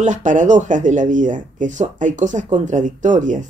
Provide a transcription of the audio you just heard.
Las paradojas de la vida, que hay cosas contradictorias.